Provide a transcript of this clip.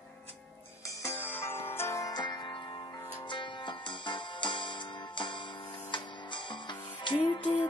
YouTube.